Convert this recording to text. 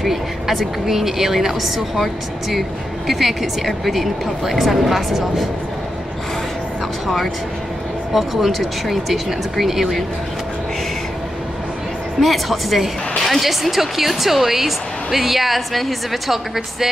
As a green alien, that was so hard to do. Good thing I couldn't see everybody in the public because I had my glasses off. That was hard. Walk alone to a train station as a green alien. Man, it's hot today. I'm just in Tokyo Toys with Yasmin, who's a photographer today.